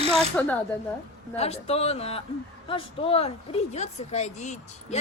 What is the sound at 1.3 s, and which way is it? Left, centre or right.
Speech, centre.